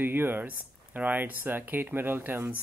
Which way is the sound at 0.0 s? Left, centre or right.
Right.